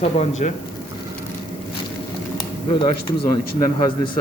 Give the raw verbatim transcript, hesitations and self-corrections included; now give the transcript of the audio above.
Tabanca. Böyle açtığımız zaman içinden haznesi.